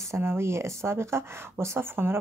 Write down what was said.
السماوية السابقة وصفهم.